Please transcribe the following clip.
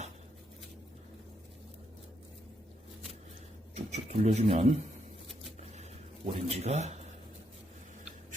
쭉쭉 돌려주면 오렌지가.